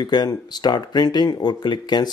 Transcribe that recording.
You can start printing or click cancel.